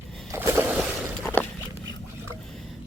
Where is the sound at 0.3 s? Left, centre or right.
Centre.